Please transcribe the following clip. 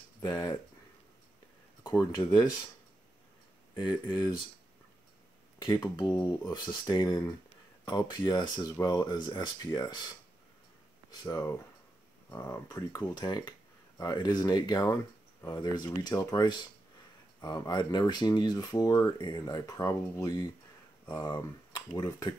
That, according to this, it is capable of sustaining LPS as well as SPS. So, pretty cool tank. It is an 8-gallon. There's the retail price. I had never seen these before, and I probably would have picked